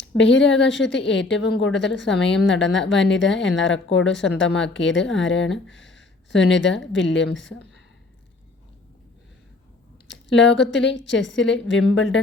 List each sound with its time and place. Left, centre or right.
0.2 s a woman's voice: left
10.1 s a woman's voice: left